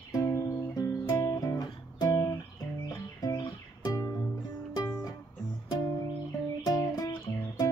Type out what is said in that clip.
(no speech)